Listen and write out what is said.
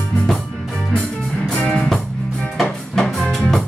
(no speech)